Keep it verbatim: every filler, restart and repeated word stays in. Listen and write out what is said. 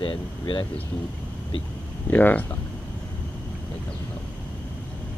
Then realize it's too big. Yeah. Stuck. Then comes out.